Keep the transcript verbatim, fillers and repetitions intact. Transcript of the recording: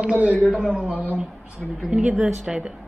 എന്തായാലും ഏകേട്ടനാണ് വാങ്ങാൻ ശ്രമിക്കുന്നത്. എനിക്കിത് ഇഷ്ടമായത്.